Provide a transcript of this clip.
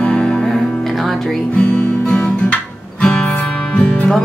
And Audrey.